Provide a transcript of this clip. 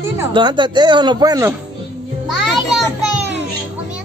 Don Santos, ellos son los buenos. Vaya, pe.